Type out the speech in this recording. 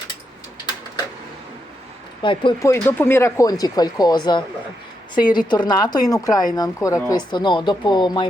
Vai, poi dopo mi racconti qualcosa. Sei ritornato in Ucraina ancora No. questo? No, dopo mai.